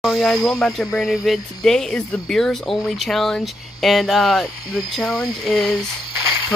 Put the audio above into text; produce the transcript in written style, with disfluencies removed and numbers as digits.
On guys, welcome back to a brand new vid. Today is the beers only challenge, and the challenge is